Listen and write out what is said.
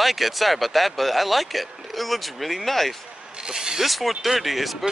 Like it. Sorry about that, but I like it. It looks really nice. This 430 is